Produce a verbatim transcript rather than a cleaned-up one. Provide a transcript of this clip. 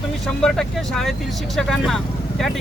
तुम्ही शंभर टक्के शाळेतील शिक्षकांना त्या.